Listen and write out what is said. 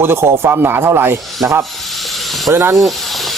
ตะขอความหนาเท่าไหร่นะครับ เพราะฉะนั้น